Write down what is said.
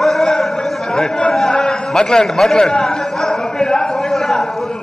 Right, మాట్లాడండి మాట్లాడండి.